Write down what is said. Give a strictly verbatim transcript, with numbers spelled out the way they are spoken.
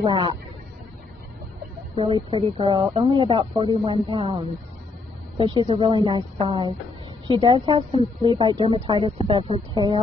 Black. Really pretty girl, only about forty-one pounds. So she's a really nice size. She does have some flea bite dermatitis above her tail.